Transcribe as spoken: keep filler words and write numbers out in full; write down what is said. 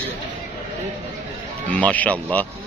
माशाअल्लाह।